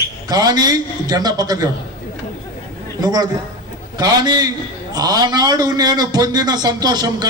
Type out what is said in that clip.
కానీ జెండా పక్కది నువ్వు కూడా. కానీ ఆనాడు నేను పొందిన సంతోషం.